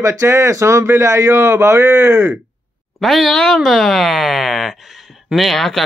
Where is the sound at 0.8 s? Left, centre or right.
Right.